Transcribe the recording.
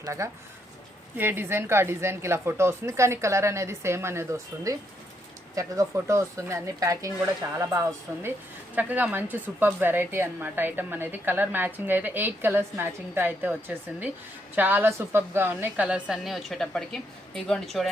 ఇట్లాగా ఏ డిజైన్కి ఆ డిజైన్కి ఇలా ఫోటో వస్తుంది, కానీ కలర్ అనేది సేమ్ అనేది వస్తుంది. చక్కగా ఫోటో వస్తుంది. అన్ని ప్యాకింగ్ కూడా చాలా బాగా వస్తుంది. చక్కగా మంచి సూపర్ వెరైటీ అనమాట ఐటమ్ అనేది. కలర్ మ్యాచింగ్ అయితే 8 కలర్స్ మ్యాచింగ్తో అయితే వచ్చేసింది. చాలా సూపర్గా ఉన్నాయి కలర్స్ అన్నీ వచ్చేటప్పటికి. ఇదిగోండి చూడండి.